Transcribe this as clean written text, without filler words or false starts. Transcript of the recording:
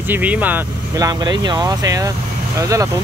Chi phí mà mình làm cái đấy thì nó sẽ rất là tốn.